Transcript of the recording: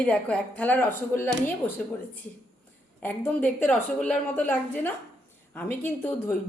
দেখো, এক থালা রসগোল্লা নিয়ে বসে পড়েছি। একদম দেখতে রসগোল্লার মতো লাগছে না? আমি কিন্তু ধৈর্য।